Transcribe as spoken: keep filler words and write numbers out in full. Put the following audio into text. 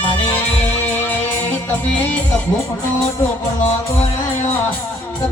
અરે તમે તો ભૂખનો ટોપલો ગોળાયો.